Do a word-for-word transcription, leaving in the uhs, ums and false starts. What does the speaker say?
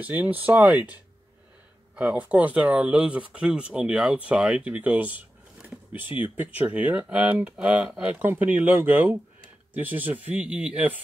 Inside. Uh, of course there are loads of clues on the outside, because we see a picture here and uh, a company logo. This is a V E F.